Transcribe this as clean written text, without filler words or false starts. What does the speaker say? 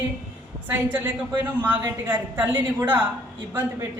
సహించలేకపోయినాం. మాగంటి గారి తల్లిని కూడా ఇబ్బంది పెట్టి.